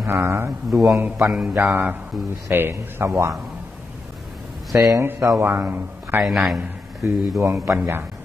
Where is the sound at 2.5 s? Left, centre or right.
Right.